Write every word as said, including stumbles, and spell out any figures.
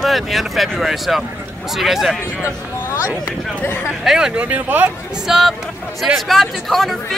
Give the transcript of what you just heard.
At the end of February, so we'll see you guys there. Hang on, you want to be in the vlog? Sub, subscribe to Connor.